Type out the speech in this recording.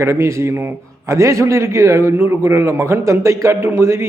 கடமையை செய்யணும். அதே சொல்லியிருக்கு இன்னொரு குறளில், மகன் தந்தை காற்றும் உதவி.